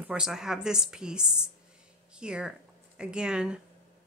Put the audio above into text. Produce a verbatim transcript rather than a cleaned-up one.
For so I have this piece here again.